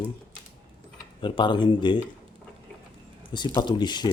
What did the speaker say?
Pero parang hindi. Kasi patulis siya.